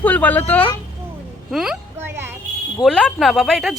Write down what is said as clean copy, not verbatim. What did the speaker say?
ফুল বলো তো? হুম, গোলাপ না বাবা, এটা।